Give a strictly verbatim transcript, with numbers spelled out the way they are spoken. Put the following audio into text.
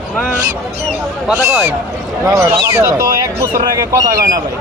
কথা কয়? না ভাই, বাচ্চা তো এক বছরের আগে কথা কয় না ভাই।